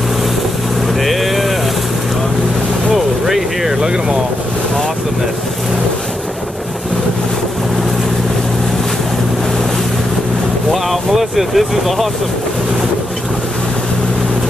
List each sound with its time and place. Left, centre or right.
1.0 s vehicle: centre
2.9 s a sound: centre
3.8 s vehicle: right
10.7 s vehicle: centre